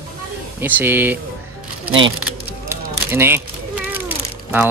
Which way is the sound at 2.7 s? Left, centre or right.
Centre.